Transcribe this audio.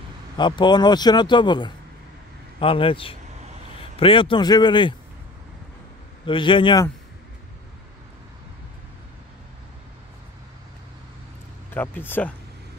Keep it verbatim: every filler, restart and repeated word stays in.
A pa on hoće na tobogan. A neće. Prijatno živeli. Doviđenja. Kapica.